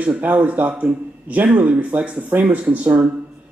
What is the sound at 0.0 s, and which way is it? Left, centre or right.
Speech, right.